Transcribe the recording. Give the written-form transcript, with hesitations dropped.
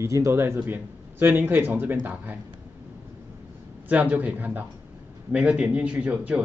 已经都在这边，所以您可以从这边打开，这样就可以看到，每个点进去就有。